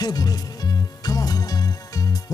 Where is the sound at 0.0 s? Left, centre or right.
Left.